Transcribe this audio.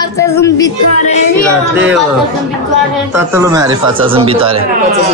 Fața zâmbitoare. Toată lumea are fața zâmbitoare.